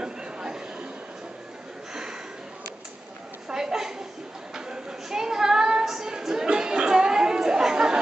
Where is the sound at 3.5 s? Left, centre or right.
Centre.